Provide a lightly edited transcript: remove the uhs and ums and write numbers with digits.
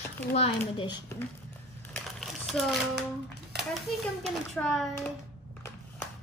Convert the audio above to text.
Lime edition. So I think I'm gonna try.